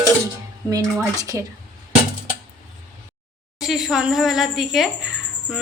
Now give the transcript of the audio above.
কি মেনু আজকের। সেই সন্ধ্যাবেলার দিকে।